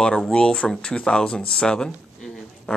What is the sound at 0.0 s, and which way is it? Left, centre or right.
Speech, centre.